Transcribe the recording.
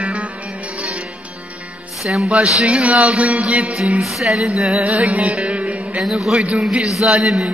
Sen başını aldın gittin seline, beni koydun bir zalimin.